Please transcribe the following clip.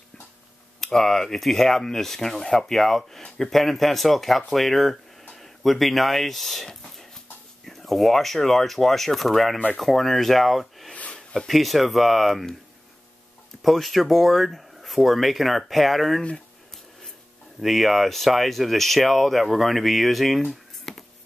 If you have them, this is going to help you out. Your pen and pencil, calculator would be nice. A washer, large washer for rounding my corners out. A piece of poster board for making our pattern, the size of the shell that we're going to be using.